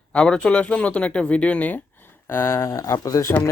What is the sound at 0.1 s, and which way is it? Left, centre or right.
Speech, centre.